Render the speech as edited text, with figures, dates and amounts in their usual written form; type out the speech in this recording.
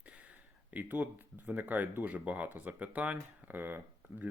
І тут виникає дуже багато запитань.